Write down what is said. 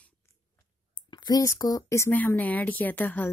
फिर इसमें हमने ऐड किया था।